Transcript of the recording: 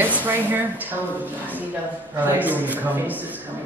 This right here. Television. I like it when you come. Faces coming.